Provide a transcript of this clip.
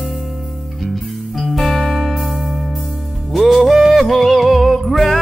Oh,